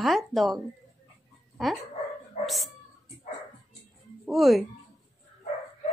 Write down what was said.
Hotdog. Ha? Psst. Uy.